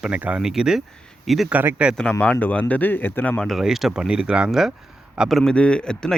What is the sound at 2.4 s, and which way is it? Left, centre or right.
Speech, left.